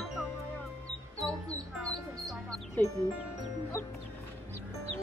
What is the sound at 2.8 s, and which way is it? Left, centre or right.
Speech, left.